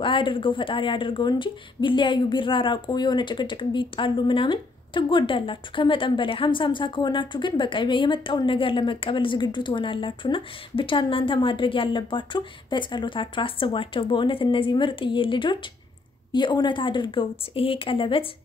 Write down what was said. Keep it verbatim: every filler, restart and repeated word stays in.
አያድርገው ፈጣሪ አድርገው እንጂ ቢለያዩ፣ ቢራራቁ፣ የሆነ ጭቅጭቅ ቢጣሉ ምናምን ትጎዳላችሁ ከመጠን በላይ። ሀምሳ ሀምሳ ከሆናችሁ ግን በቃ የመጣውን ነገር ለመቀበል ዝግጁ ትሆናላችሁና ብቻ እናንተ ማድረግ ያለባችሁ በጸሎታችሁ አስቧቸው። በእውነት እነዚህ ምርጥዬ ልጆች የእውነት አድርገውት ይሄ ቀለበት።